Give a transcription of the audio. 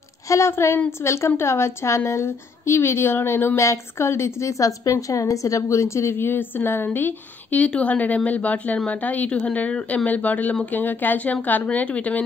Hello friends, welcome to our channel. ఈ వీడియోలో నేను మ్యాక్స్కాల్ D3 suspension అనే సిరప్ గురించి రివ్యూ ఇస్తున్నానండి. ఇది 200 ml bottle అనమాట. ఈ 200 ml బాటిల్లో ముఖ్యంగా calcium carbonate, vitamin